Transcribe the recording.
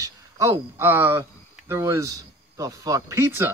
Oh, there was, the fuck, pizza.